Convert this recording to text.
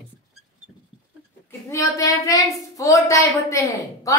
कितने होते हैं फ्रेंड्स? 4 टाइप होते हैं। कौन?